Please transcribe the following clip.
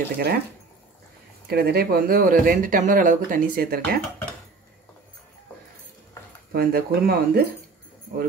சேர்த்துக்கிறேன். கிட்டத்தட்ட இப்போ வந்து ஒரு 2 டம்ளர் அளவுக்கு தண்ணி சேர்த்துருக்கேன். இப்போ இந்த குருமா வந்து ஒரு